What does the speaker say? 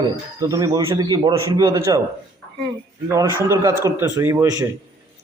তো তুমি ভবিষ্যতে কি বড় শিল্পী হতে চাও? হ্যাঁ। তুমি তো অনেক সুন্দর কাজ করতেছো এই বয়সে।